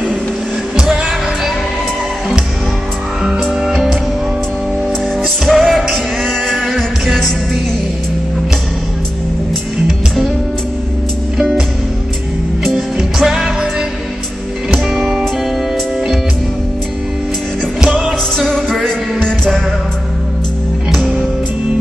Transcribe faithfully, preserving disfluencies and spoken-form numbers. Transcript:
Gravity is working against me. Gravity, it wants to bring me down.